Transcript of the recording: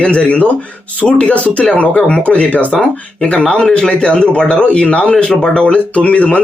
ఏం జరిగిందో సూటిగా సుత్తి లేకుండా ఒకే ఒక ముక్కలో చెప్పేస్తాను. ఇంకా నామినేషన్లు అయితే అందరూ పడ్డారు. ఈ నామినేషన్లు పడ్డ వాళ్ళు 9 మంది.